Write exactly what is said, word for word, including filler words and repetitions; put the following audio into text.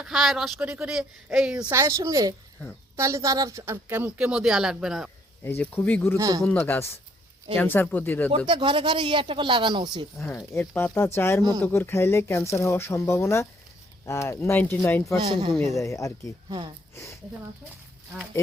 খায় রস করে করে এই চায়ের সঙ্গে, হ্যাঁ। তাহলে তার আর আর কেম- কেমো দেওয়া লাগবে না। এই যে খুবই গুরুত্বপূর্ণ গাছ, ক্যান্সার প্রতিরোধক। প্রত্যেক ঘরে ঘরে ই একটা করে লাগানো উচিত। হ্যাঁ, এর পাতা চায়ের মতো করে খাইলে ক্যান্সার হওয়ার সম্ভাবনা ninety nine percent কমিয়ে যায় আর কি। হ্যাঁ, এখানে আছে।